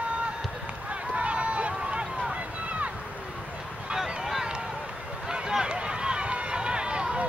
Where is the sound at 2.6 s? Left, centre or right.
Right.